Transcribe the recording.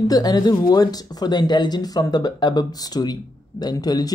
The another word for the intelligent from the above story. The intelligent.